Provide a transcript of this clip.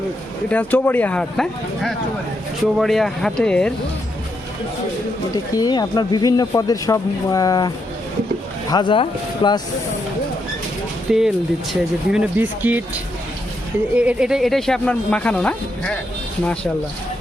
এটা চৌবাড়িয়া হাট না? চৌবাড়িয়া হাটের এটা কি আপনার বিভিন্ন পদের সব ভাজা প্লাস তেল দিচ্ছে, যে বিভিন্ন বিস্কিট। এটাই সে আপনার মাখানো না? হ্যাঁ। মাশাআল্লাহ।